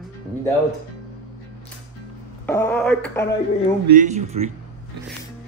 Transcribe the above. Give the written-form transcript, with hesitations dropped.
Me dá outro. Ai, caralho, ganhei um beijo, Free.